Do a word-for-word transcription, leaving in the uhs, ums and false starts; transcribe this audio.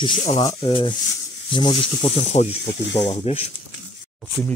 Ola, y, nie możesz tu potem chodzić po tych dołach, wiesz? Tymi.